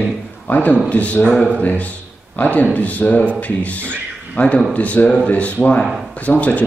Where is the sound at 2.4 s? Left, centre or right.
Left.